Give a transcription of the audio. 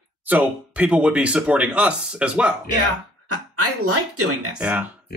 So people would be supporting us as well. Yeah. I like doing this. Yeah.